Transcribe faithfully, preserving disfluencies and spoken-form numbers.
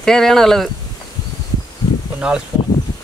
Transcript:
தேவையான அளவு ஒரு நாலு ஸ்பூன்.